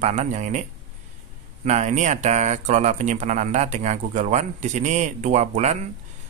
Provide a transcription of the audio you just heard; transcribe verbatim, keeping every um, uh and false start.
Yang ini. Nah, ini ada kelola penyimpanan Anda dengan Google One. Di sini dua bulan.